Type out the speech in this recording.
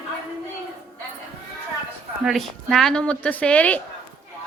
ನೋಡಿ, ನಾನು ಮುತ್ತು ಸೇರಿ.